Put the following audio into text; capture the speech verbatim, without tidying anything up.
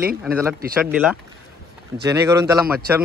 आणि त्याला T shirt दिला, जेणेकरून त्याला मच्छर.